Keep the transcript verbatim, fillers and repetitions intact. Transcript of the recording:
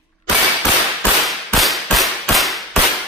(no speech)